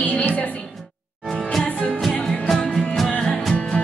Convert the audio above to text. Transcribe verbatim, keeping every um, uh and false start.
Y dice así. ¿Qué caso tiene continuar?